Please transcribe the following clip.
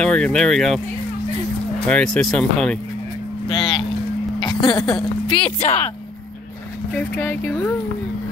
Working. There we go. All right, say something funny. Pizza! Drift Dragon, woo!